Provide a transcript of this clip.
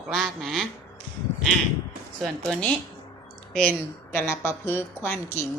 รากนะ ส่วนตัวนี้ เป็นกระปะพฤกษ์คว้านกิ่ง